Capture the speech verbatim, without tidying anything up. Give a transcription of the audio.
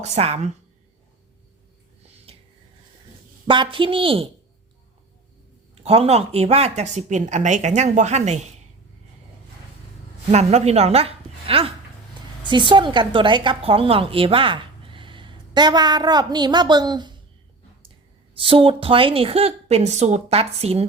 สาม บาทที่นี่ ของน้องเอว่าจะสิเป็นอันไหนกันยังบ่ทันใน นั่นเนาะพี่น้องเนาะเอ้า สิส้นกันตัวใดกับของน้องเอว่า แต่ว่ารอบนี้มาเบิง สูตรถอยนี่คือเป็นสูตรตัดสิน